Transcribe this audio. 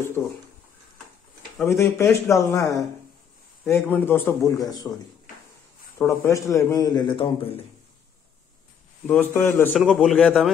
दोस्तों अभी तो ये पेस्ट डालना है, एक मिनट दोस्तों भूल गया, सॉरी। थोड़ा पेस्ट मैं ले लेता हूँ पहले। दोस्तों ये लहसुन को भूल गया था मैं।